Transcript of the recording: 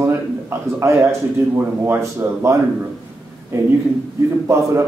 On it, because I actually did one in my wife's laundry room, and you can buff it up.